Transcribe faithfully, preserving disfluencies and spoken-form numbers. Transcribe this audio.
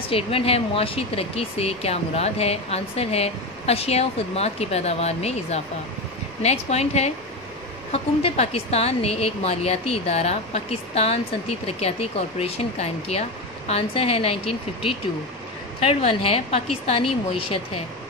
Statement है, मुआशी तरक्की से क्या मुराद है? आंसर है, अशिया व खदमात की पैदावार में इजाफ़ा। नेक्स्ट पॉइंट है, हुकूमत पाकिस्तान ने एक मालियाती इदारा पाकिस्तान सनती तरक्याती कॉरपोरेशन कायम किया। आंसर है nineteen fifty two. Third one है, पाकिस्तानी मईशत है।